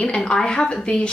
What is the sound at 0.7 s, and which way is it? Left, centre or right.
Speech, centre.